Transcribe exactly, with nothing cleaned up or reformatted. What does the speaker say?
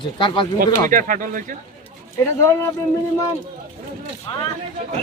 চার পাঁচ দিন ধরে। কত মিটার ফাটল হয়েছে? এটা ধরুন আপনি মিনিমাম।